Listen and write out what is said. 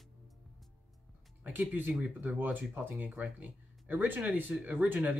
I keep using the words repotting incorrectly. Originally